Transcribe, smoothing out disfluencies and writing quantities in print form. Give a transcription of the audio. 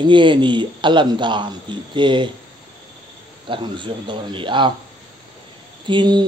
Enge ni a lan dan tih te kan han zir dawn a ni a. Tin.